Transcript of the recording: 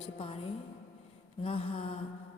ဖြစ်ပါတယ်။ငါဟာ